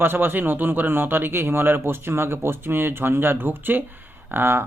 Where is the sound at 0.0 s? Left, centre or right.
Right.